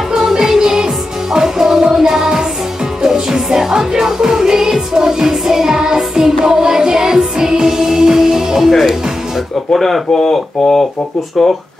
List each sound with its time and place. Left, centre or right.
0.2 s music: centre
1.8 s music of asia: centre
3.0 s music: centre
9.8 s speech: centre